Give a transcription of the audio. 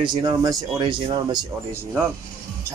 Original ماشي original ماشي original.